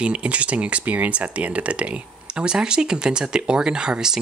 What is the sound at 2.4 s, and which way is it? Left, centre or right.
Speech, right.